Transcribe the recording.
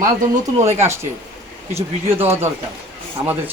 মাল তো নতুন অনেক আসছে, কিছু ভিডিও দেওয়া দরকার আমাদের।